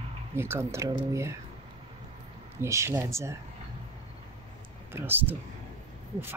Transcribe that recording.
Nie kontroluję, nie śledzę. Po prostu ufam.